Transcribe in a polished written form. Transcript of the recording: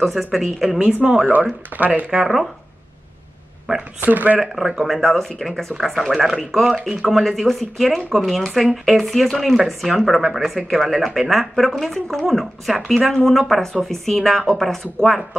Entonces pedí el mismo olor para el carro. Bueno, súper recomendado si quieren que su casa huela rico. Y como les digo, si quieren, comiencen. Sí es una inversión, pero me parece que vale la pena. Pero comiencen con uno. O sea, pidan uno para su oficina o para su cuarto.